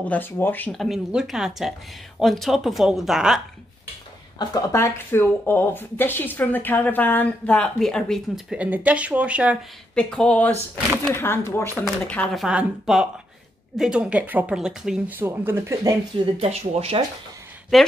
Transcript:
All this washing, I mean, look at it. On top of all that, I've got a bag full of dishes from the caravan that we are waiting to put in the dishwasher because we do hand wash them in the caravan, but they don't get properly clean, so I'm going to put them through the dishwasher. There's